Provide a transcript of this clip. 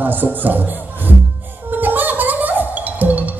น่าสงสาร มันจะมากไปแล้วนะ